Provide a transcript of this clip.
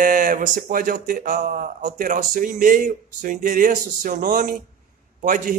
Você pode alterar o seu e-mail, seu endereço, seu nome, pode